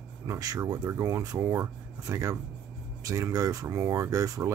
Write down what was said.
I'm not sure what they're going for. I think I've seen them go for more, go for